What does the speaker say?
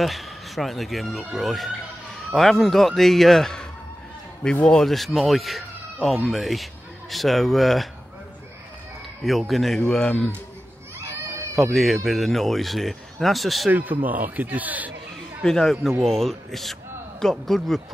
Straighten the gimbal up, Roy. I haven't got the my wireless mic on me, so you're going to probably hear a bit of noise here. And that's a supermarket. It's been open a while. It's got good rapport.